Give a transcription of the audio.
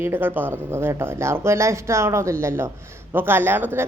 വീടുകൾ പകർത്തുന്നത് കേട്ടോ. എല്ലാവർക്കും എല്ലാം ഇഷ്ടമാവണമെന്നില്ലല്ലോ. അപ്പോൾ കല്യാണത്തിന്.